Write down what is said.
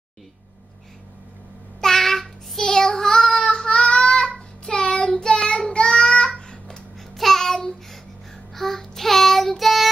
大笑呵呵，唱唱歌，唱唱。